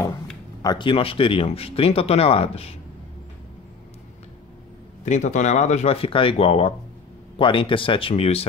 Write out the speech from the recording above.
Aqui nós teríamos 30 toneladas. 30 toneladas vai ficar igual a 47.700.